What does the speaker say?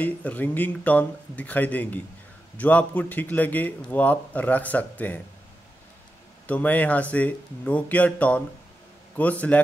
Ringing tone दिखाई देंगी, जो आपको ठीक लगे वो आप रख सकते हैं। तो मैं यहाँ से नोकिया टोन को सिलेक्ट।